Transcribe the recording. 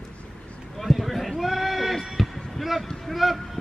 Get up! Get up!